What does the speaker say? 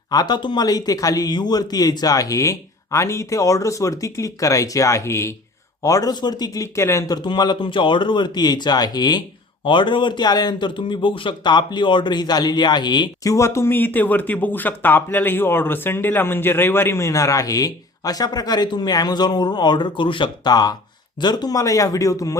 आता तुम्हाला इथे खाली यू वरती यायचं आहे आणि इथे ऑर्डर्सवरती क्लिक करायचे आहे. ऑर्डर्सवरती क्लिक केल्यानंतर तुम्हाला तुमच्या ऑर्डरवरती यायचं आहे. ऑर्डरवरती आल्यानंतर तुम्ही बघू शकता, आपली ऑर्डर ही झालेली आहे किंवा तुम्ही इथे वरती बघू शकता, आपल्याला ही ऑर्डर संडेला म्हणजे रविवारी मिळणार आहे. अशा प्रकारे तुम्ही ॲमेझॉनवरून ऑर्डर करू शकता. जर तुम्हाला या व्हिडिओतून